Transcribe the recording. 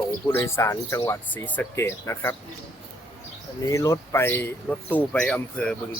ส่งผู้โดยสารจังหวัดศรีสะเกษนะครับ อันนี้รถตู้ไปอำเภอบึง